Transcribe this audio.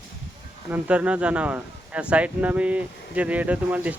नंतर न जनावर. या साईडनं मी जे रेड तुम्हाला दिसत.